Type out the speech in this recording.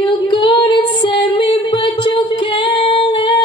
You couldn't save me, but you can't.